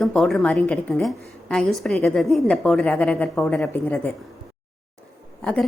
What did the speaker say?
Powder மாதிரியும் கிடைக்குங்க. நான் யூஸ் பண்ணியிருக்கிறது வந்து இந்த பவுடர், அகர் அகர் பவுடர் அப்படிங்கிறது. அகர்.